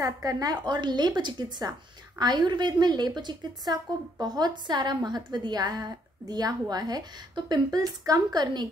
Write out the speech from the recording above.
साथ करना है। और लेप चिकित्सा, आयुर्वेद में लेप चिकित्सा को बहुत सारा महत्व दिया हुआ है। तो पिंपल्स कम करने